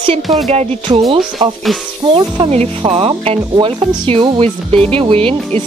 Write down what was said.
Simple guided tours of his small family farm and welcomes you with Baby Win, his